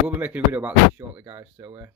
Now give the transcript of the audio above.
We'll be making a video about this shortly, guys, so